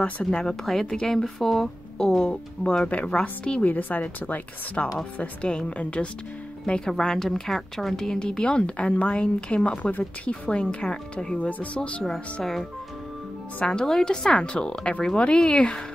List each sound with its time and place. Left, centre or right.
0.2 s a woman's voice: centre
2.0 s a woman's voice: centre
3.6 s speech: left
5.2 s speech: left
6.8 s a woman's voice: centre; by 9.2 s left
9.2 s speech: left
9.8 s speech: left
13.6 s speech: left